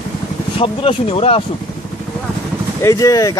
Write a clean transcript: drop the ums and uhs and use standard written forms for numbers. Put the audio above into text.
শব্দটা শুনি, ওরা আসুক। এই যে।